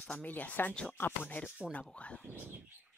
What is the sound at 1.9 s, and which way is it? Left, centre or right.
Speech, left.